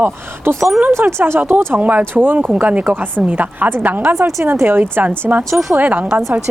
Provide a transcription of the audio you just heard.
또 썬룸 설치하셔도 정말 좋은 공간일 것 같습니다. 아직 난간 설치는 되어 있지 않지만 추후에 난간 설치.